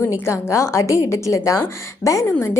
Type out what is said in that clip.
நிற்காங்க. அதே இடத்துல தான் பேனும் வந்து